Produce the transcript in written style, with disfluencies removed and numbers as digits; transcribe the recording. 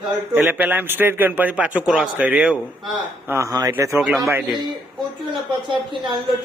એટલે પેલા એમ સ્ટ્રેટ કર્યું, પછી પાછું ક્રોસ કર્યું એવું? હા. હા, એટલે થોડોક લંબાઈ દીધી. ઊંચું ને પાછળથી નાનલો.